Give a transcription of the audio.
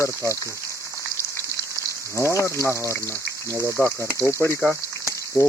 Вертати. Гарна, гарна. Молода картопелька.